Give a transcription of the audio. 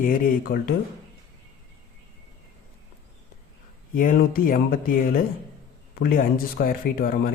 Area equal to 787.5 square feet வர மாதிரி.